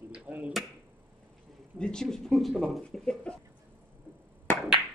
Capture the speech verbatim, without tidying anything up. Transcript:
이거 하는 거지? 니 치고 싶은 거 쳐, 너도.